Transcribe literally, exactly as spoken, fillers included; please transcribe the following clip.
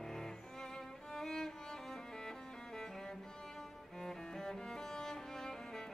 (no speech)